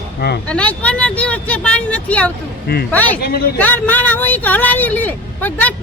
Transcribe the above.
અને આજ 15 દિવસ છે પાણી નથી આવતું. ભાઈ, ચાર માણા હોય તો હલાવી લે, પણ 10.